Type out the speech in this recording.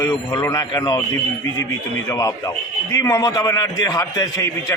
হলো না কেন? বিজেপি, তুমি জবাব দাও। যদি মমতা ব্যানার্জির হাতে সেই বিচার।